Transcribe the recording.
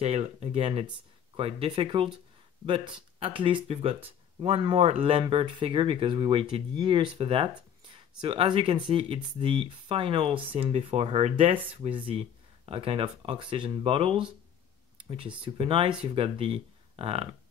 Scale, again, it's quite difficult, but at least we've got one more Lambert figure because we waited years for that. So as you can see, it's the final scene before her death with the kind of oxygen bottles, which is super nice. You've got the